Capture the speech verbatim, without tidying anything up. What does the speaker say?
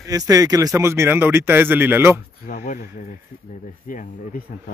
Este que le estamos mirando ahorita es del Ilaló. Sus abuelos le, deci- le decían, le dicen.